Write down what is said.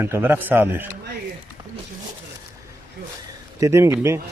Olarak sağlıyor. Dediğim gibi.